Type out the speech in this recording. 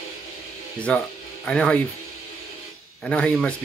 He's all, I know how you must be.